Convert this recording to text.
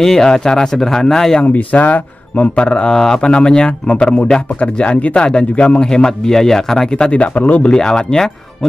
Ini cara sederhana yang bisa mempermudah pekerjaan kita dan juga menghemat biaya karena kita tidak perlu beli alatnya.